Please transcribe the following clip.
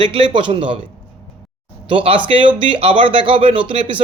দেখলেই পছন্দ হবে। তো আজকে এই অবধি, আবার দেখা হবে নতুন এপিসোড।